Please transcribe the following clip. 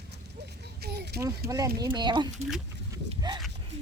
มันแล่นหนีแม่มัน